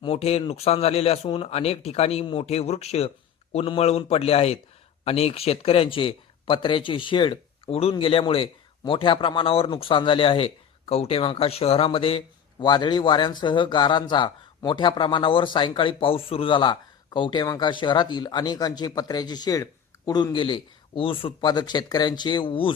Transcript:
मोठे नुकसान झालेले असून अनेक ठिकाणी मोठे वृक्ष उन्मळून पडले आहेत. अनेक शेतकऱ्यांचे पत्र्याचे शेड उडून गेल्यामुळे मोठ्या प्रमाणावर नुकसान झाले आहे. कवठेमहांकाळ शहरामध्ये वादळी वाऱ्यांसह गारांचा मोठ्या प्रमाणावर सायंकाळी पाऊस सुरू झाला. कवठेमहांकाळ शहरातील अनेकांचे पत्र्याचे शेड उडून गेले. ऊस उत्पादक शेतकऱ्यांचे ऊस.